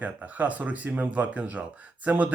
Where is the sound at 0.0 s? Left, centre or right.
Right.